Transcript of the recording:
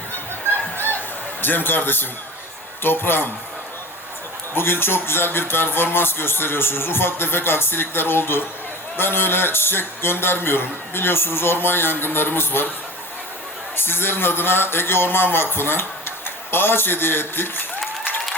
Cem kardeşim, toprağım. Bugün çok güzel bir performans gösteriyorsunuz. Ufak tefek aksilikler oldu. Ben öyle çiçek göndermiyorum. Biliyorsunuz orman yangınlarımız var. Sizlerin adına Ege Orman Vakfı'na ağaç hediye ettik.